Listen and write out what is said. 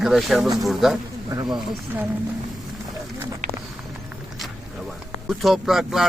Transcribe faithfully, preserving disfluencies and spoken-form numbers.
Arkadaşlarımız burada. Merhaba. Bu topraklar.